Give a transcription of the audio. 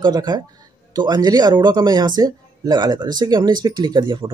कर रखा है, तो अंजलि अरोड़ा का मैं यहाँ से लगा लेता हूँ। जैसे कि हमने इस पर क्लिक कर दिया फोटो।